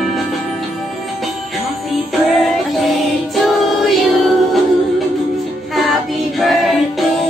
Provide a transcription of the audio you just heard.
Happy birthday to you. Happy birthday.